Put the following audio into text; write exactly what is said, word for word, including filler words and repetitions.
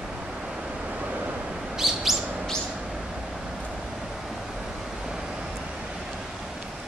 (no speech)